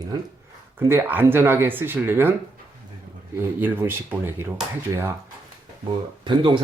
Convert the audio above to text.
근데 안전하게 쓰시려면 1분씩 보내기로 해줘야 뭐 변동.